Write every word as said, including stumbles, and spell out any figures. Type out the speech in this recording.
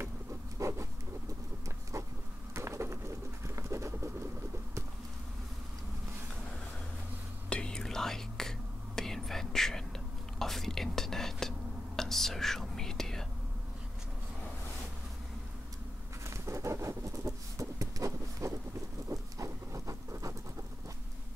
Do you like the invention of the internet and social media?